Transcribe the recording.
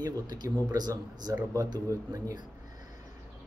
И вот таким образом зарабатывают на них.